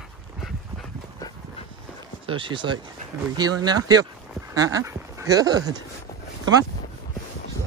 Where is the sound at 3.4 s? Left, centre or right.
Right.